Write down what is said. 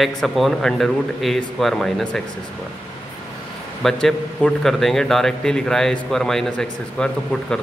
X upon under root a square minus x square. बच्चे put कर देंगे, directly लिख रहा है a square minus x square, तो पुट कर।